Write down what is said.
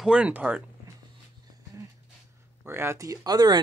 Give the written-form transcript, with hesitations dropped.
Important part. We're at the other end.